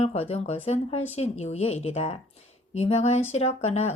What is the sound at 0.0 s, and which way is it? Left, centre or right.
Speech, left.